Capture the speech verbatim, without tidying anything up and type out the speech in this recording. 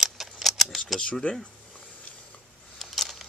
Let's go through there.